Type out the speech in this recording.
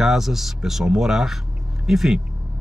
Casas, pessoal morar, enfim.